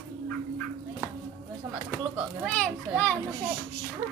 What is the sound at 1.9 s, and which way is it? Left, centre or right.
Speech, centre.